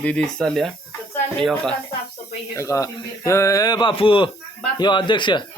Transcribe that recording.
दीदी चालली हा. यो का? यो का? ए बापू, यो अध्यक्ष.